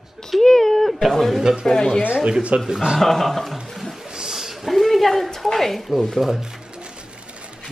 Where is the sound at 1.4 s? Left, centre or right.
Centre.